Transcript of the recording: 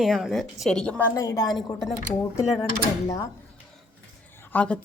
ശരിക്കും പറഞ്ഞാൽ ഈ ഡാനിക്കൂട്ടനെ കൂട്ടിലിടേണ്ടതല്ല, അകത്ത്.